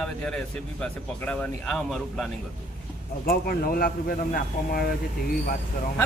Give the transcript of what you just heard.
આવે ત્યારે એસએબી પાસે પકડાવાની આ અમારું પ્લાનિંગ હતું. અગાઉ પણ 9 લાખ રૂપિયા તમને આપવામાં આવ્યા છે તેવી વાત કરવામાં.